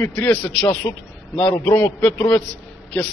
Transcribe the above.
30 часот на аеродромот Петровец ќе